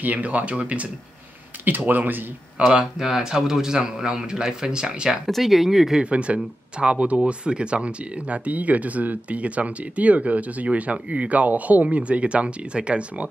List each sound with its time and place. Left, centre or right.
0.0 s speech: right
1.6 s speech: right
2.8 s a man's voice: centre
5.2 s speech: centre
6.0 s speech: right